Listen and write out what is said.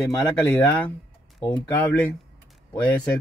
De mala calidad o un cable puede ser.